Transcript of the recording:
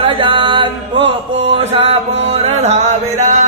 रजान् पोपोषा पोरधाविरा.